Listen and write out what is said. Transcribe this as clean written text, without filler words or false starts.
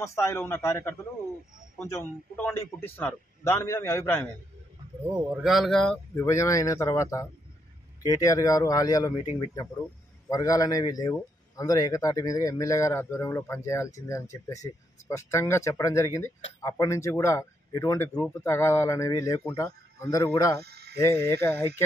స్థాయిలో ఉన్న కార్యకర్తలు కొంచెం పుట్టగొండి పుట్టిస్తున్నారు. దాని మీద మీ అభిప్రాయం ఏంటి? ఇప్పుడు వర్గాలుగా విభజన అయిన తర్వాత కేటీఆర్ గారు హాలియాలో మీటింగ్ పెట్టినప్పుడు వర్గాలు అనేవి లేవు, అందరూ ఏకతాటి మీదుగా ఎమ్మెల్యే గారి ఆధ్వర్యంలో పనిచేయాల్సిందే అని చెప్పేసి స్పష్టంగా చెప్పడం జరిగింది. అప్పటి నుంచి కూడా ఎటువంటి గ్రూప్ తగాదాలు అనేవి లేకుండా అందరూ కూడా ఐక్య.